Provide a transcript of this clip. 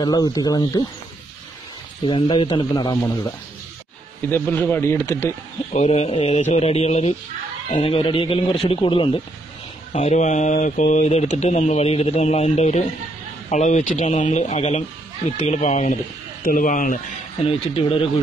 വെള്ളം ഊറ്റിക്കളഞ്ഞിട്ട് ഈ വെണ്ട വിത്താണ് ഇപ്പം നടാൻ പോണത് ഇവിടെ. ഇതേപോലൊരു വടിയെടുത്തിട്ട് ഏകദേശം ഒരടിയുള്ളൊരു, അതിനൊക്കെ ഒരടിയേക്കാളും കുറച്ചുകൂടി കൂടുതലുണ്ട്. ആ ഒരു ഇതെടുത്തിട്ട് നമ്മൾ വടിയെടുത്തിട്ട് നമ്മൾ അതിന്റെ ഒരു അളവ് വെച്ചിട്ടാണ് നമ്മൾ അകലം വിത്തുകൾ പാകണത്, വിത്തുകൾ പാകണത്. അതിനെ വെച്ചിട്ട് ഇവിടെ ഒരു കുഴി.